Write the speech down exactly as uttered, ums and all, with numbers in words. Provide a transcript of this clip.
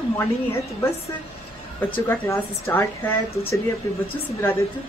Morning ही है, तो बस बच्चों का क्लास स्टार्ट है, तो चलिए अपने बच्चों से मिला देती हूँ।